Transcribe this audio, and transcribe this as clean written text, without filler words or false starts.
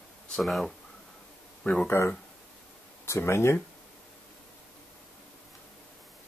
So now we will go to menu.